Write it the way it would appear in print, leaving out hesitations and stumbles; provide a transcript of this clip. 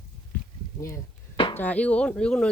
예. 자, 이거는.